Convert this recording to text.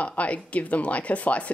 I give them like a slice of